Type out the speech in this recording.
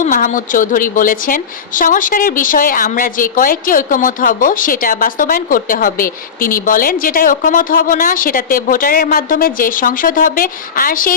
মাহমুদ চৌধুরী বলেছেন, সংস্কারের বিষয়ে আমরা যে কয়েকটি ঐক্যমত হব সেটা বাস্তবায়ন করতে হবে। তিনি বলেন, যেটাই ঐক্যমত হব না সেটাতে ভোটারের মাধ্যমে যে সংসদ হবে আর সেই